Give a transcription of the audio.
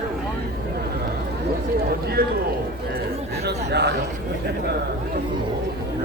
어디에도 야, 역시.